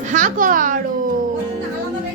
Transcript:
হাঁ করো।